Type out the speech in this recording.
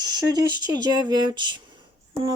39. No.